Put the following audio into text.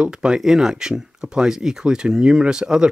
Guilt by inaction applies equally to numerous other